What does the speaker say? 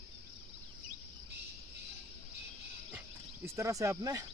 इस तरह से आपने।